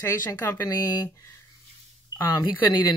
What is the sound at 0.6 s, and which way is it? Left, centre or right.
Speech, left.